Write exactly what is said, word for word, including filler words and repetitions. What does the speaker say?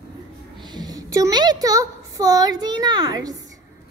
Tomato four dinars.